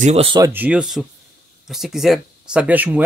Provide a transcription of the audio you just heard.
Só disso. Se você quiser saber as moedas.